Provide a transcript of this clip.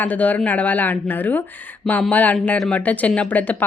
అంత దూరం నడవాలా అంటున్నారు. మా అమ్మ అంటున్నారు అనమాట, చిన్నప్పుడైతే.